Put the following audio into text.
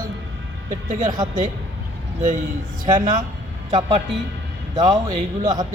প্রত্যেকের হাতে এই ছানা, চাপাটি, দাও এইগুলো হাতে।